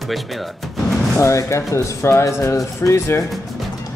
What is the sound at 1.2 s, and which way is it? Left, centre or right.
Speech, left.